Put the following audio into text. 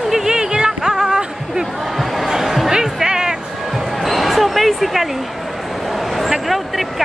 Gigigil ako! Reset! So basically, nag-road trip.